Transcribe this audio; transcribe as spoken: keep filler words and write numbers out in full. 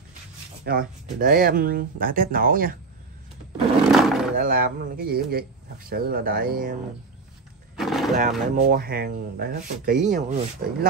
Rồi thì để em Đại test nổ nha. Đã làm cái gì cũng vậy, thật sự là Đại làm lại mua hàng Đại rất là kỹ nha mọi người, kỹ lắm.